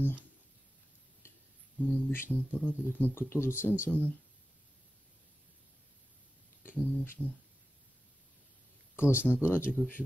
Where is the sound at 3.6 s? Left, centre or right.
Right.